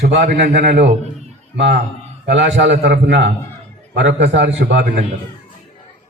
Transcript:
శుభాభినందనలు. మా కళాశాల తరఫున మరొకసారి శుభాభినందనలు.